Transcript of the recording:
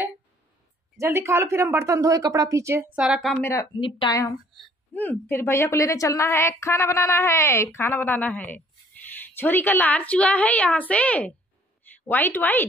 जल्दी खा लो, फिर हम बर्तन धोए, कपड़ा फीचे, सारा काम मेरा निपटाए हम। फिर भैया को लेने चलना है, खाना बनाना है, खाना बनाना है। छोरी का लार चुआ है यहाँ से, वाइट वाइट।